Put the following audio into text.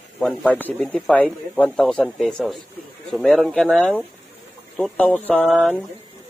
1,575, 1,000 pesos. So meron ka ng 2,000.